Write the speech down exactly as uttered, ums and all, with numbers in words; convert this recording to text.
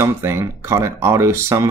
Something called an auto sum.